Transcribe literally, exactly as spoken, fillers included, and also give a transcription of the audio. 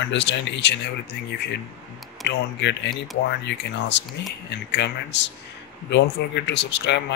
Understand each and everything. If you don't get any point, you can ask me in comments. Don't forget to subscribe my